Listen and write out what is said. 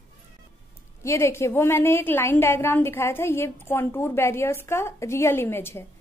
ये देखिए, वो मैंने एक लाइन डायग्राम दिखाया था, ये कॉन्टूर बैरियर्स का रियल इमेज है।